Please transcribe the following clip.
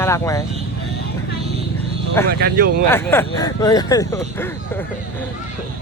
น่ารักไหม เหมือนกันอยู่เหมือน ไม่ใช่อยู่